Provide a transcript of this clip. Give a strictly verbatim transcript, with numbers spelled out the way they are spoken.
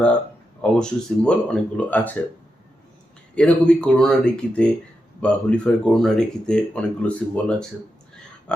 অবশ্যই সিম্বল অনেকগুলো আছে। এরকমই করোনা রেকিতে বা হোলিফায়ার করোনা রেকিতে অনেকগুলো সিম্বল আছে।